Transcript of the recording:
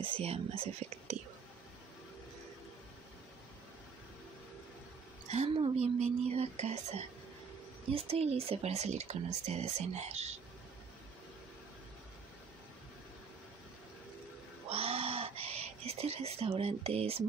Sea más efectivo. Amo, bienvenido a casa. Ya estoy lista para salir con usted a cenar. ¡Wow! Este restaurante es